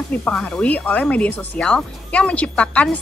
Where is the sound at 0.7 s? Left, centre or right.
Centre.